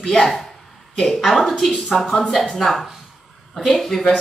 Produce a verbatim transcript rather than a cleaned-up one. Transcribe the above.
P F. Okay, I want to teach some concepts now. Okay, with